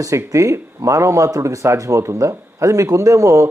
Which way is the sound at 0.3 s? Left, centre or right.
Right.